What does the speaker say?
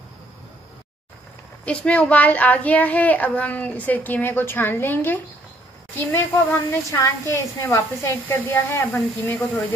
इसमें उबाल आ गया है। अब हम इसे कीमे को छान लेंगे। कीमे को अब हमने छान के इसमें वापस ऐड कर दिया है। अब हम कीमे को थोड़ी देर।